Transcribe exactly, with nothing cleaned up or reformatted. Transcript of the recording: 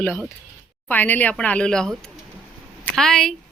आहोत. फायनली आपण आलेलो आहोत. हाय.